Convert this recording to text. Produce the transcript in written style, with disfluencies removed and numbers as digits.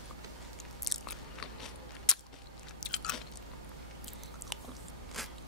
(no speech)